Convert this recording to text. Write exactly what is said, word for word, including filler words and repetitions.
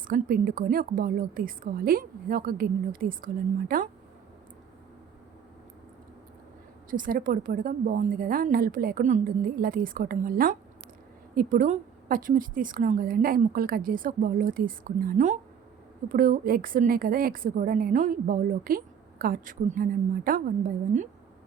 తీసుకొని పిండుకొని ఒక బౌల్లోకి తీసుకోవాలి, లేదా ఒక గిన్నెలోకి తీసుకోవాలన్నమాట. చూసారా, పొడి పొడిగా బాగుంది కదా, నలుపు లేకుండా ఉంటుంది ఇలా తీసుకోవటం వల్ల. ఇప్పుడు పచ్చిమిర్చి తీసుకున్నాం కదండి, అవి ముక్కలు కట్ చేసి ఒక బౌల్లో తీసుకున్నాను. ఇప్పుడు ఎగ్స్ ఉన్నాయి కదా, ఎగ్స్ కూడా నేను బౌల్లోకి కార్చుకుంటున్నాను అనమాట, one by one.